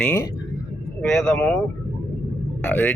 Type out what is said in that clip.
వేదము.